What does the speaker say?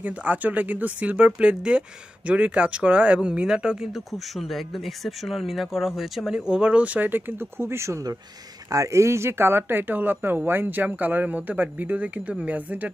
কিন্তু আঁচলটা কিন্তু সিলভার প্লেট দিয়ে জরির কাজ করা এবং মিনাটাও কিন্তু খুব সুন্দর, একদম এক্সেপশনাল মিনা করা হয়েছে। মানে ওভারঅল শাড়িটা কিন্তু খুবই সুন্দর। আর এই যে কালারটা, এটা হলো আপনার ওয়াইন জাম কালারের মধ্যে, বাট ভিডিওতে কিন্তু ম্যাজেন্টা।